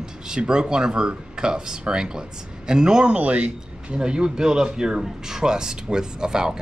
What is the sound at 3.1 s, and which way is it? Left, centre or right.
Speech, right.